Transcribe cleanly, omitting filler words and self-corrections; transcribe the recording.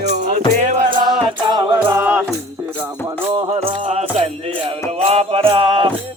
Devara కావరా. Indira Manohara. సంధ్యలు వాపరా.